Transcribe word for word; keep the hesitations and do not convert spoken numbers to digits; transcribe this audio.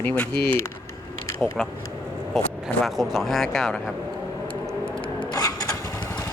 นี่วันที่ หกเนาะ หกธันวาคม สองห้าห้าเก้า นะครับ